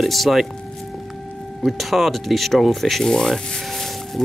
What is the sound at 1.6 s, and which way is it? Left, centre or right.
Speech, centre.